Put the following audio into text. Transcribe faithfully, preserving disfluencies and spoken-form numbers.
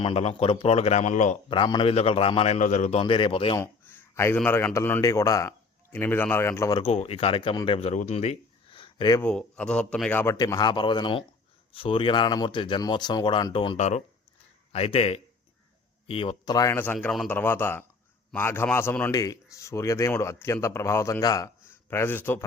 మండలం కొరుప్రోలు గ్రామంలో బ్రాహ్మణ వీధిలో గల రామాలయంలో జరుగుతోంది. రేపు ఉదయం ఐదున్నర గంటల నుండి కూడా ఎనిమిదిన్నర గంటల వరకు ఈ కార్యక్రమం రేపు జరుగుతుంది. రేపు రథసప్తమి కాబట్టి మహాపర్వదినము, సూర్యనారాయణమూర్తి జన్మోత్సవం కూడా అంటూ ఉంటారు. అయితే ఈ ఉత్తరాయణ సంక్రమణం తర్వాత మాఘమాసం నుండి సూర్యదేవుడు అత్యంత ప్రభావితంగా ప్రకాశిస్తూ.